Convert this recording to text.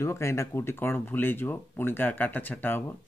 କାହିଁକିନା କେଉଁଠି କ'ଣ ଭୁଲ ହେଇଯିବ, ପୁଣି କାଟା ଛାଟା ହେବ।